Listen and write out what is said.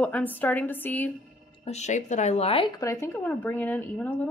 I'm starting to see a shape that I like, but I think I want to bring it in even a little.